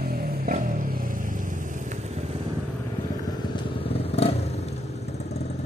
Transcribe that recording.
(no speech)